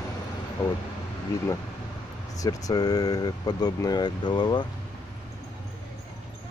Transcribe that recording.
Вот видно сердцеподобная голова.